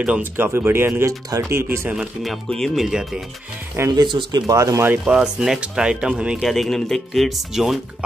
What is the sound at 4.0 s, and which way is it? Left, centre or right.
Speech, right.